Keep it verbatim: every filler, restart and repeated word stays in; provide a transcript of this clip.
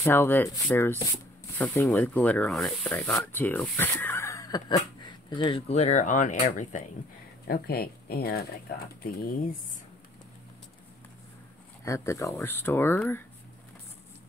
Tell that there's something with glitter on it that I got too. Because there's glitter on everything. Okay, and I got these at the dollar store.